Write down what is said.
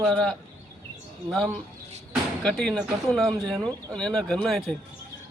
દ્વારા નામ કટીને કટુ નામ છે એનું અને એના ઘરના થઈ.